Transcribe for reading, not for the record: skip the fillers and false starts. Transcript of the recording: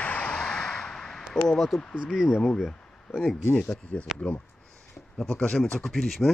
Połowa tu zginie, mówię. No niech ginie, takich jest od groma. No pokażemy, co kupiliśmy.